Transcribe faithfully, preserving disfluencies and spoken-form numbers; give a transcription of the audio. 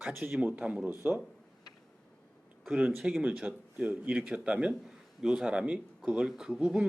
갖추지 못함으로써 그런 책임을 졌, 어, 일으켰다면 요 사람이 그걸 그 부분.